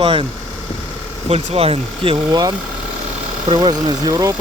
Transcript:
Volkswagen Tiguan, привезений з Європи.